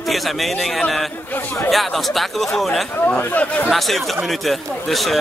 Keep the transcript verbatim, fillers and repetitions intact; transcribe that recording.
Zijn mening en uh, ja, dan staken we gewoon, hè. Na zeventig minuten. Dus. Uh,